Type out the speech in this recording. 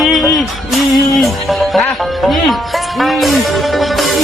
হ্যাঁ।